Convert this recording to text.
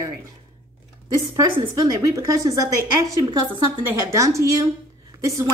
This person is feeling the repercussions of their action because of something they have done to you. This is one.